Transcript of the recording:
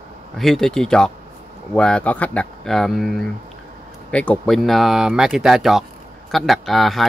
Hitachi chọt và có khách đặt cái cục pin Makita chọt. Khách đặt hai.